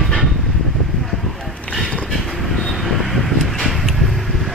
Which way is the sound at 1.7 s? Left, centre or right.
Left.